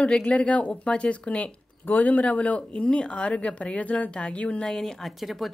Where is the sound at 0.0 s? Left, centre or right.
Left.